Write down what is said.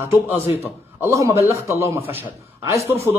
هتبقى زيطه. اللهم بلغت اللهم فاشهد. عايز ترفض.